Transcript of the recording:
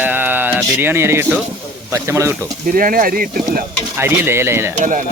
ബിരിയാണി അരി ഇട്ടു, പച്ചമുളക് ഇട്ടു. ബിരിയാണി അരി ഇട്ടിട്ടില്ല. അരിയല്ലേ, ഇല ഇല. ഇല.